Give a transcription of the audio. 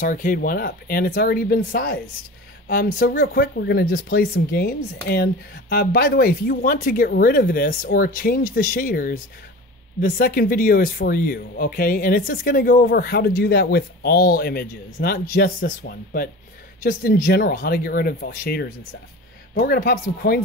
Arcade1Up, and it's already been sized. So real quick, we're going to just play some games. And by the way, if you want to get rid of this or change the shaders, the second video is for you, okay? And it's just going to go over how to do that with all images, not just this one, but just in general, how to get rid of all shaders and stuff. But we're going to pop some coins.